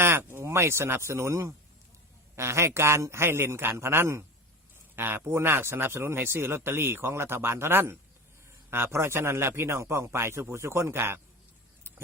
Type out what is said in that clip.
คไม่สนับสนุน ให้เล่นการพนัน ปู่นาคสนับสนุนให้ซื้อลอตเตอรี่ของรัฐบาลเท่านั้น เพราะฉะนั้นแล้วพี่น้องป้องปายสุผู้สุคนกะ